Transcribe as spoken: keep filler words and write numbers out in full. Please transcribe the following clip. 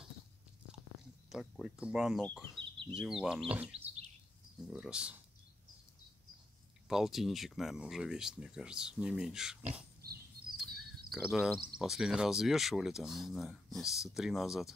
Такой кабанок диванный вырос. Полтинничек, наверное, уже весит, мне кажется, не меньше. Когда последний раз взвешивали, там, не знаю, месяца три назад.